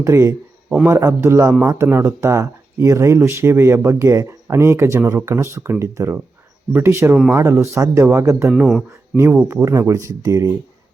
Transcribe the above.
ಮಂತ್ರಿ ಒಮರ್ ಅಬ್ದುಲ್ಲಾ ಮಾತನಾಡುತ್ತಾ, ಈ ರೈಲು ಸೇವೆಯ ಬಗ್ಗೆ ಅನೇಕ ಜನರು ಕನಸು ಕಂಡಿದ್ದರು. ಬ್ರಿಟಿಷರು ಮಾಡಲು ಸಾಧ್ಯವಾಗದ್ದನ್ನು ನೀವು ಪೂರ್ಣಗೊಳಿಸಿದ್ದೀರಿ.